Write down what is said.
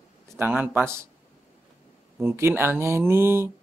Di tangan pas. Mungkin L-nya ini.